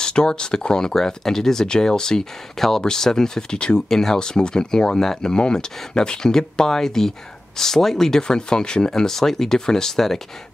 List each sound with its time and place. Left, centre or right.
0.0 s speech: centre
3.9 s speech: centre